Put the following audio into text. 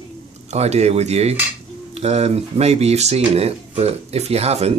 idea with you. Maybe you've seen it, but if you haven't,